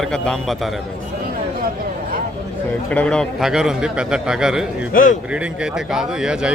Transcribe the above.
Dham బతారే. So ఇక్కడ కూడా ఒక టగర్ ఉంది, పెద్ద టగర్. బ్రీడింగ్ అయితే కాదు, ఏజ్.